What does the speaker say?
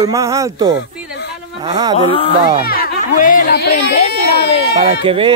El más alto. Sí, del palo más alto. Ajá, del va. Pues la aprendí, mira, ve. Para que vea.